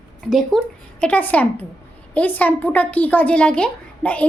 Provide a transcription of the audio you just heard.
দেখুন, এটা শ্যাম্পু। এই শ্যাম্পুটা কী কাজে লাগে না, এই